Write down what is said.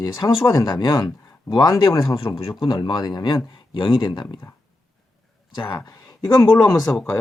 상수가 된다면 무한대분의 상수는 무조건 얼마가 되냐면 0이 된답니다. 자, 이건 뭘로 한번 써볼까요?